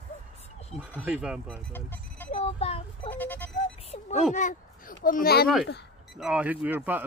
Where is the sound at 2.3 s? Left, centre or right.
Left.